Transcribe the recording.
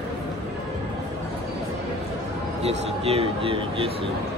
10, 9, 9, 10.